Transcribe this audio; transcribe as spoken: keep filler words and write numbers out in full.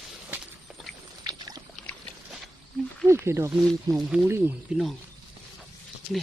อุ้ยคือดอกนี้หงหูลิงพี่น้อง